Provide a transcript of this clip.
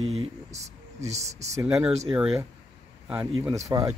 The St. Leonard's area, and even as far